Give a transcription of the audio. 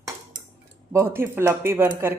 बहुत ही फ्लफी बनकर।